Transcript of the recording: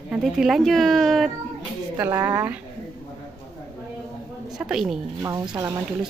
Nanti dilanjut setelah satu ini. Mau salaman dulu.